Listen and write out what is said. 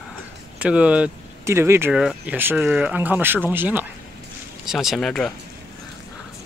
这个地理位置也是安康的市中心了，像前面这。